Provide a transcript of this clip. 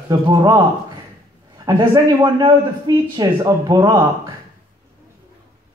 The Buraq. And does anyone know the features of Buraq?